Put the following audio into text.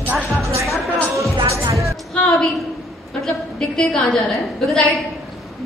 हाँ, अभी मतलब देखते हैं कहाँ जा रहा है, because I.